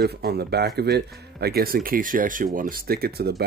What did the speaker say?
On the back of it, I guess in case you actually want to stick it to the back.